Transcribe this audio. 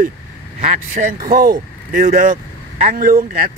Hạt sen khô đều được, ăn luôn cả.